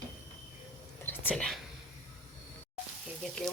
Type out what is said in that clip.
तर चला, हे घेतले.